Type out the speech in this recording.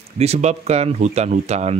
Disebabkan hutan-hutan.